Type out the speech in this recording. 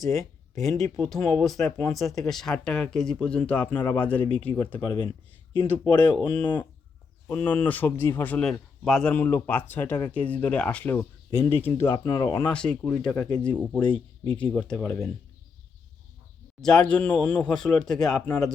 ভেন্ডি প্রথম অবস্থায় 50 থেকে 60 টাকা কেজি পর্যন্ত আপনারা বাজারে বিক্রি করতে পারবেন, কিন্তু পরে অন্য অন্য সবজি ফসলের বাজার মূল্য 5-6 টাকা কেজি দরে আসলেও ভেন্ডি কিন্তু আপনারা অনায়াসেই 20 টাকা কেজির উপরেই বিক্রি করতে পারবেন। যার জন্য অন্য ফসলের থেকে আপনারা।